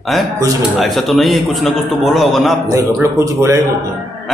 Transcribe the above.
हैं? कुछ नहीं बोला। ऐसा तो नहीं है, कुछ ना कुछ तो बोला होगा ना आपको? नहीं, हम लोग कुछ बोला ही नहीं किया।